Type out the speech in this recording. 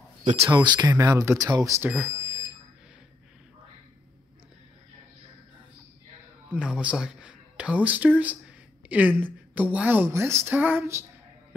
The toast came out of the toaster. And I was like, toasters? In the Wild West times?